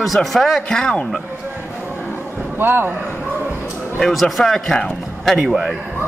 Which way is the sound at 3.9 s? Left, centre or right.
Centre.